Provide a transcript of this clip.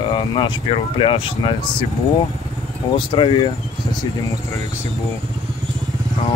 Наш первый пляж на Себу острове, соседнем острове к Себу.